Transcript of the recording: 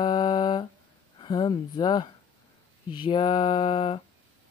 Hamza, Ya.